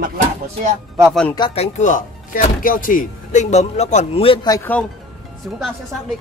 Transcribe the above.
Mặt lạ của xe và phần các cánh cửa xem keo chỉ, đinh bấm nó còn nguyên hay không. Chúng ta sẽ xác định.